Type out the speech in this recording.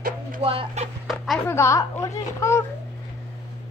What? I forgot what it's called.